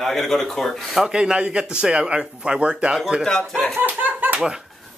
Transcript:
I gotta go to court. Okay, now you get to say I worked out today. I worked out today. What?